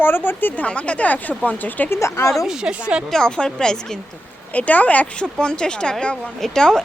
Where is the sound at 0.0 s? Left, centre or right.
Left.